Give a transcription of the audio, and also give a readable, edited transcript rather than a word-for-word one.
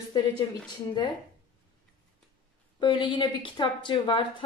Göstereceğim içinde. Böyle yine bir kitapçığı var.